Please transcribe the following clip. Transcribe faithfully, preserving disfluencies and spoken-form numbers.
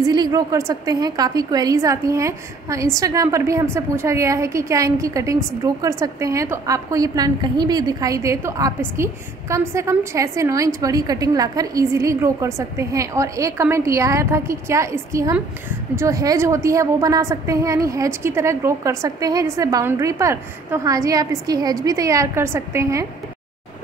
Easily grow कर सकते हैं। काफ़ी क्वेरीज आती हैं, इंस्टाग्राम पर भी हमसे पूछा गया है कि क्या इनकी कटिंग्स ग्रो कर सकते हैं। तो आपको ये प्लांट कहीं भी दिखाई दे तो आप इसकी कम से कम छः से नौ इंच बड़ी कटिंग लाकर इजीली ग्रो कर सकते हैं। और एक कमेंट ये आया था कि क्या इसकी हम जो हेज होती है वो बना सकते हैं, यानी हेज की तरह ग्रो कर सकते हैं जैसे बाउंड्री पर। तो हाँ जी, आप इसकी हेज भी तैयार कर सकते हैं।